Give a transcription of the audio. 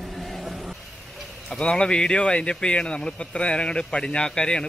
അപ്പോൾ നമ്മളെ video wind up ചെയ്യാണ്. നമ്മളിപ്പോൾ ഇത്ര നേരം കൊണ്ട് പടിഞ്ഞാക്കരയാണ്.